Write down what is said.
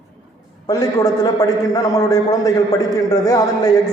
பள்ளிக்கூடத்தில் படிக்கின்ற நம்மளுடைய குழந்தைகள் படிக்கின்றது. அதில்.